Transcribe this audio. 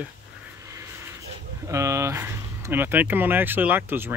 And I think I'm gonna actually like those